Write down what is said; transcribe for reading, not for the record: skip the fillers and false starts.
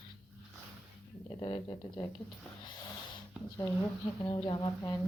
এটা একটা জ্যাকেট। যাই হোক, এখানেও জামা প্যান্ট।